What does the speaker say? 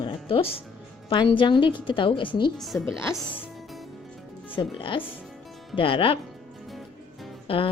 500. Panjang dia kita tahu kat sini 11. 11 darab.